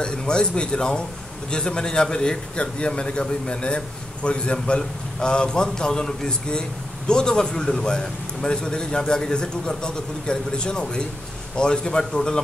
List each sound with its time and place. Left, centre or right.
0.0 s a man's voice: left